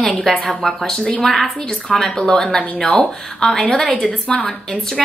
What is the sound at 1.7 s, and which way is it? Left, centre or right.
Speech, left.